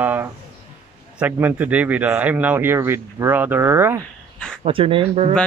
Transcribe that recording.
Segment today with I'm now here with brother. What's your name, brother?